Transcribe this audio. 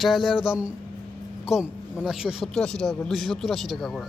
ট্রায়ালের দাম কম, মানে 170-80 টাকা করে, 270-80 টাকা করে।